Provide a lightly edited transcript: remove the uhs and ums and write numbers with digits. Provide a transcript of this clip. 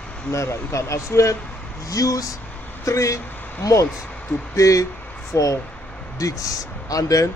naira. You can as well use 3 months to pay for this, and then.